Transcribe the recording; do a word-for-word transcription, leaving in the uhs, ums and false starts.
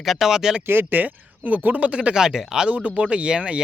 கெட்ட வார்த்தையெல்லாம் கேட்டு உங்கள் குடும்பத்துக்கிட்ட காட்டு. அதை விட்டு போட்டு என்ன.